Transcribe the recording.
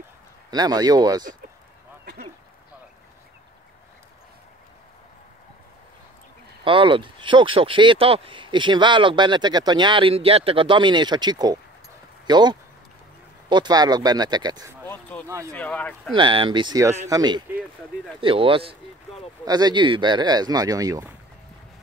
Nem, a jó az. Hallod? Sok-sok séta, és én várlak benneteket a nyárin, gyertek a Damin és a Csikó. Jó? Ott várlak benneteket. Ott viszi a vágtást. Nem viszi az. Hát mi? Jó az. Ez egy Uber, ez nagyon jó.